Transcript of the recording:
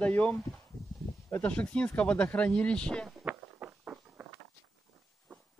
Водоем. Это Шекснинское водохранилище.